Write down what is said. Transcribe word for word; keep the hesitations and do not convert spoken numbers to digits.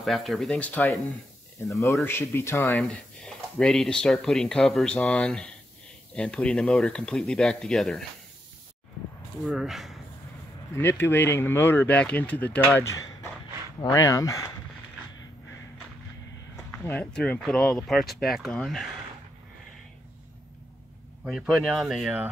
After everything's tightened and the motor should be timed, ready to start putting covers on and putting the motor completely back together. We're manipulating the motor back into the Dodge Ram. Went through and put all the parts back on. When you're putting on the uh,